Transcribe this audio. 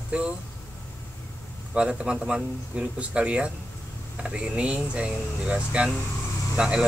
Kepada teman-teman guruku sekalian, hari ini saya ingin menjelaskan tentang.